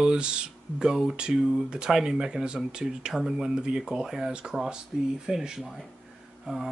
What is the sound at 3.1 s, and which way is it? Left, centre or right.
Speech, centre.